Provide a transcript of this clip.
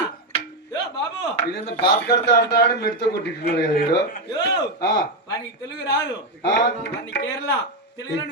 యో బాబు. వీడేందో బాధ కడతా అంటాడు, మెడతో కొట్టింటున్నాడు కదా వీడు. యో. ఆ, వానికి తెలుగు రాదు. ఆ. వాని కేరళ తెలుగులో.